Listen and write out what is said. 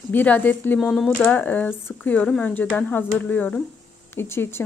Bir adet limonumu da sıkıyorum. Önceden hazırlıyorum. İçi için.